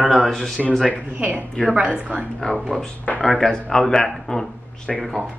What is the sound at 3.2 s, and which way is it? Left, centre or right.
Speech, centre.